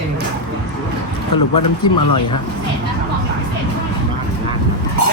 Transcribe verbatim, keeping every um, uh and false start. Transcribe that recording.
สรุปว่าน้ำจิ้มอร่อยฮะ